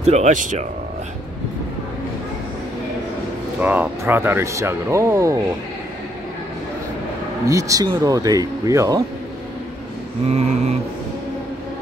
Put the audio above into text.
들어가시죠. 자, 프라다를 시작으로 2층으로 돼 있고요.